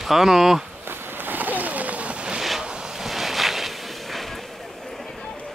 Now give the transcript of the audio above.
Áno.